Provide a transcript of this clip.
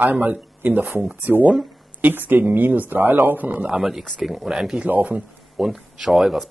Einmal in der Funktion x gegen minus 3 laufen und einmal x gegen unendlich laufen und schaue, was